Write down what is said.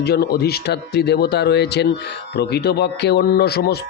একজন অধিষ্ঠাত্রী দেবতা রয়েছেন। প্রকৃতপক্ষে অন্য সমস্ত